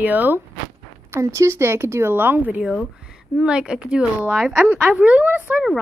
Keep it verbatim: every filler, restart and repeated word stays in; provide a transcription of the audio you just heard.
And Tuesday I could do a long video. And like I could do a live. I'm I really want to start a